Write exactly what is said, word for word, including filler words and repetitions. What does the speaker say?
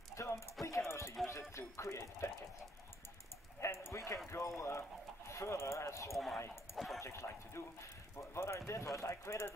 Dump, we can also use it to create packets. And we can go uh, further, as all my projects like to do. What I did was I created